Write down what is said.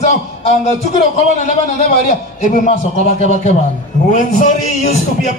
Angatsukire oko banene banene balya, ibwa imwasa oko bake bake bano. Rwenzori used to be a